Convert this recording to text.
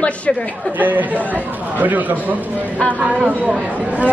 Much sugar. Yeah. Where do you come from? Hong Kong.